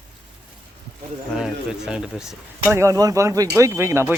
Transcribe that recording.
போயிடுச்சு, அங்கிட்டு போயிடுச்சு. வாங்க வாங்க வாங்க, போய் போய் போய் நான் போய்.